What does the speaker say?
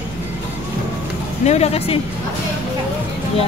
Ini udah kasih. Ya.